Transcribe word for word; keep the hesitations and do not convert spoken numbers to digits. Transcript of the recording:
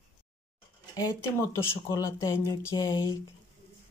Έτοιμο το σοκολατένιο κέικ.